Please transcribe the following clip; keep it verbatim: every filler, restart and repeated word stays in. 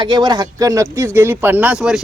जागेवर हक्क नक्कीच गेली पन्नास वर्ष.